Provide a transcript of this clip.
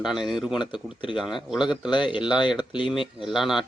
நிரூபணத்தை கொடுத்துருக்காங்க. உலகத்தில் எல்லா இடத்துலையுமே எல்லா.